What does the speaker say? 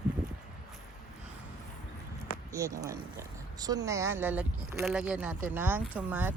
Yan naman. Soon na yan, lalagyan natin ng tomato.